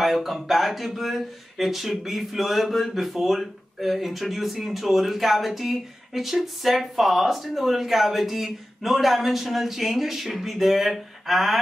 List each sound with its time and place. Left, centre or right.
0.0 s speech: centre